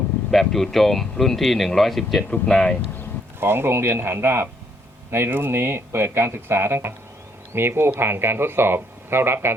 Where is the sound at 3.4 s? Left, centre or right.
Right.